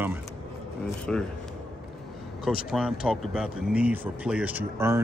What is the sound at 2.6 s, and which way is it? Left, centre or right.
Speech, centre.